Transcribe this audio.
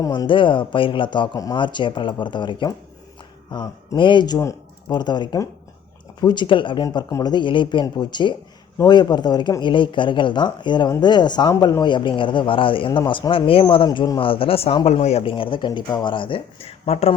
வந்து பயிர்களை தாக்கும் மார்ச் ஏப்ரலை பொறுத்த வரைக்கும். மே ஜூன் பொறுத்த வரைக்கும் பூச்சிகள் அப்படின்னு பார்க்கும் பொழுது இலைப்பேன் பூச்சி. நோயை பொறுத்த வரைக்கும் இலை கருகல் தான். இதில் வந்து சாம்பல் நோய் அப்படிங்கிறது வராது. எந்த மாதம்னா மே மாதம் ஜூன் மாதத்தில் சாம்பல் நோய் அப்படிங்கிறது கண்டிப்பாக வராது. மற்ற